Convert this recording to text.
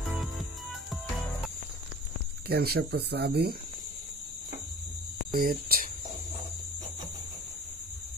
Camshaft का चाबी, पेट।